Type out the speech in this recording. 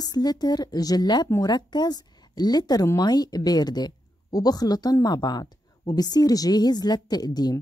نص لتر جلاب مركز، لتر مي باردة، وبخلطن مع بعض وبصير جاهز للتقديم.